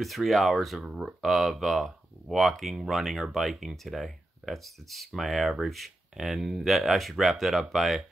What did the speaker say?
3 hours of walking, running, or biking today. That's my average. And that I should wrap that up by